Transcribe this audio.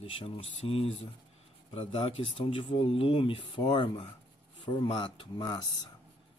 Deixando um cinza, para dar a questão de volume, forma, formato, massa.